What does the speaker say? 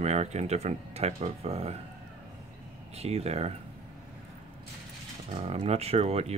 American, different type of key there. I'm not sure what you